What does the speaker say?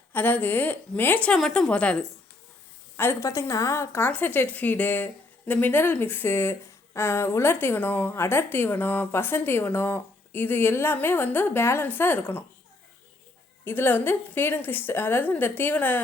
அதாவது மேய்ச்சா மட்டும் போதாது. அதுக்கு பார்த்திங்கன்னா கான்சன்ட்ரேட் ஃபீடு, இந்த மினரல் மிக்ஸு, உலர் தீவனம், அடர் தீவனம், பசந்தீவனம், இது எல்லாமே வந்து பேலன்ஸாக இருக்கணும். இதில் வந்து ஃபீடிங் அதாவது இந்த தீவன.